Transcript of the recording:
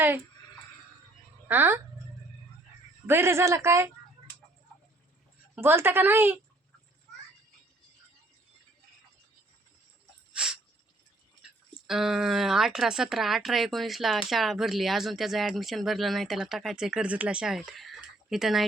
हा, बैर झाला काय? बोलता का नाही? 18 17 18 19ला शाळा भरली, अजून त्याचं ॲडमिशन भरलं नाही. त्याला टाकायचं आहे कर्जतला शाळेत, इथं नाही.